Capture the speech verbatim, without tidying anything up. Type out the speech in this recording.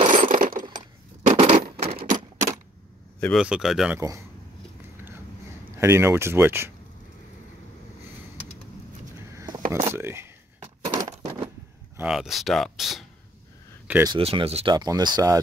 They both look identical. How do you know which is which? Let's see. Ah, the stops. Okay, so this one has a stop on this side.